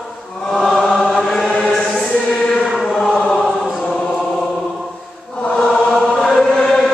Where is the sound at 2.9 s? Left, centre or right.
Centre.